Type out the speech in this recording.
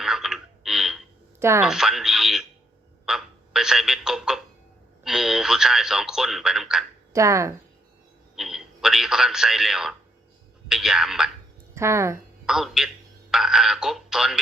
เฮาก็ จ้า ว่าฝันดี ว่าไปใส่เบ็ดกบกับหมู่ผู้ชายสองคนไปนำกัน จ้า พอดีพากันใส่แล้ว ไปยามบัด ค่ะ เอาเบ็ดปลา กบถอนเบ